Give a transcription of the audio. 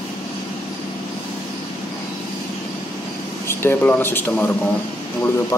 ஸ்டேபிளான சிஸ்டமாக இருக்கும். உங்களுக்கு.